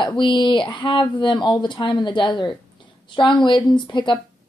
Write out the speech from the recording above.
We have them all the time in the desert. Strong winds pick up.